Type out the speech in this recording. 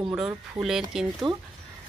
কুমড়োর ফুলের কিন্তু।